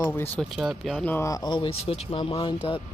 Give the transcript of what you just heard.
Always switch up. Y'all know I always switch my mind up.